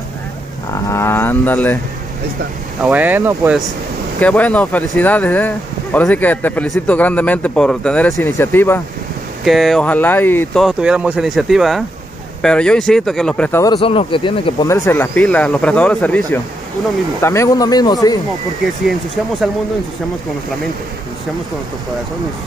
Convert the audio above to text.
Ándale. Ahí está. Ah, bueno, pues qué bueno, felicidades, ¿eh? Ahora sí que te felicito grandemente por tener esa iniciativa, que ojalá y todos tuviéramos esa iniciativa, ¿eh? Pero yo insisto que los prestadores son los que tienen que ponerse las pilas, los prestadores de servicio. Uno mismo. También uno mismo, sí. Uno mismo, porque si ensuciamos al mundo, ensuciamos con nuestra mente, ensuciamos con nuestro corazón,